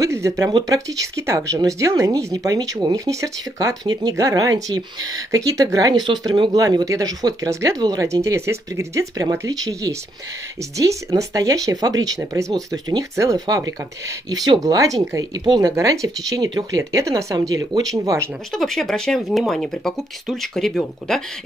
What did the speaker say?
Выглядят прям вот практически так же, но сделаны они из не пойми чего. У них ни сертификатов нет, ни гарантий, какие-то грани с острыми углами. Вот я даже фотки разглядывала ради интереса, если приглядеться, прям отличие есть. Здесь настоящее фабричное производство, то есть у них целая фабрика. И все гладенькое, и полная гарантия в течение 3 лет. Это на самом деле очень важно. На что вообще обращаем внимание при покупке стульчика ребенку, да?